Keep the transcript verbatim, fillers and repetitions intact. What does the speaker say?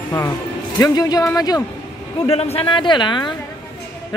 Ha. Jom, jom, jom, Mama, jom. Ku dalam sana ada lah.